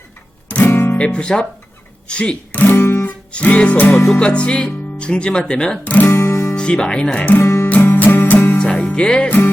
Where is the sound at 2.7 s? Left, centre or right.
Left.